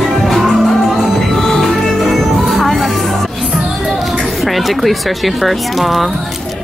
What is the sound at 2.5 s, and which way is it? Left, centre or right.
Music, centre.